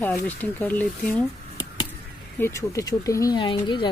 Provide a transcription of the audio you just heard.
Harvesting कर लेती हूँ। ये छोटे छोटे ही आएंगे।